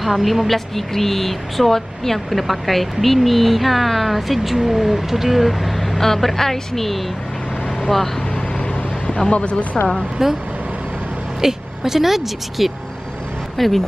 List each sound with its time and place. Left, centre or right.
0.0 s speech: centre
8.5 s vehicle: left
9.3 s speech: left
10.2 s speech: centre
11.4 s speech: centre
13.6 s speech: centre